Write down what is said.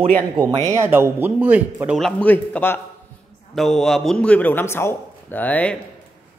Model của máy đầu 40 và đầu 50 các bạn. Đầu 40 và đầu 56. Đấy.